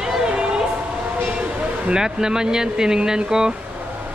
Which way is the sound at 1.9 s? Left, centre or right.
Centre.